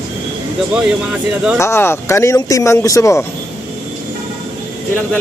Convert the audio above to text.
Dito po, yung mga senador. Kaninong team ang gusto mo? Silang.